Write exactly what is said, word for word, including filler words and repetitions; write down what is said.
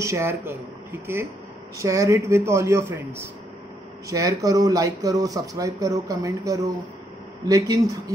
Share करो, ठीक है। Share it with all your friends. Share करो, लाइक करो, सब्सक्राइब करो, कमेंट करो, लेकिन।